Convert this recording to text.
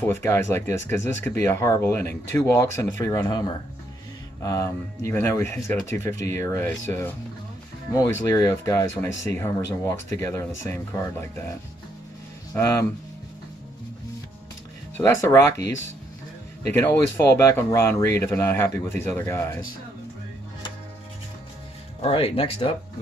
With guys like this, because this could be a horrible inning. 2 walks and a 3-run homer. Even though he's got a 2.50 ERA. So I'm always leery of guys when I see homers and walks together on the same card like that. So that's the Rockies. They can always fall back on Ron Reed if they're not happy with these other guys. All right, next up,